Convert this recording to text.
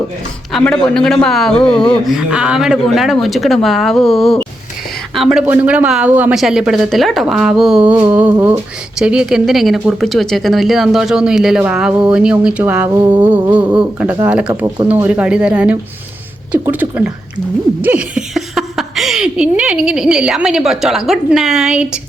അമ്മയുടെ പൊന്നും കൂടെ വാവോ, അമ്മയുടെ പൂണ്ടാടെ മൂച്ചുക്കടം വാവോ, അമ്മയുടെ പൊന്നും കൂടെ വാവോ. അമ്മ ശല്യപ്പെടുത്തത്തില്ല കേട്ടോ. വാവോ. ചെവിയൊക്കെ എന്തിനാ ഇങ്ങനെ കുറിപ്പിച്ച് വെച്ചേക്കുന്നത്? വലിയ സന്തോഷമൊന്നും ഇല്ലല്ലോ. വാവോ, ഇനി ഒങ്ങിച്ചു വാവോ. കണ്ടോ കാലൊക്കെ പൊക്കുന്നു ഒരു കടി തരാനും. ചുക്കുടി ചുക്കണ്ടോ നിന്നെ എനിക്ക് ഇല്ലില്ല. അമ്മ ഇനി പൊച്ചോളാം. Good night.